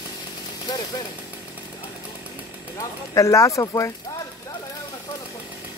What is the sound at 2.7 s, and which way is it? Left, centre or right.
Speech, left.